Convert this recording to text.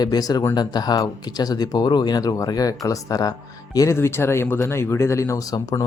ಬೇಸರಗೊಂಡಂತಹ ಕಿಚ್ಚ ಸುದೀಪ್ ಅವರು ಏನಾದರೂ ಹೊರಗೆ ಕಳಿಸ್ತಾರಾ, ಏನಿದು ವಿಚಾರ ಎಂಬುದನ್ನು ಈ ವಿಡಿಯೋದಲ್ಲಿ ನಾವು ಸಂಪೂರ್ಣ.